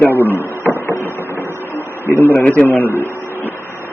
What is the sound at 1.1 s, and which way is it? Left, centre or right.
Guitar, left.